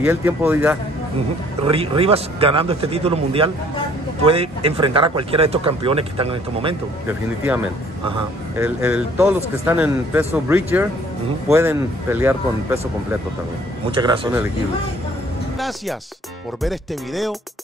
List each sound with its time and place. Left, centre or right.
0.0 s speech: centre
1.7 s speech: centre
8.5 s speech: centre
13.8 s speech: centre
16.6 s speech: centre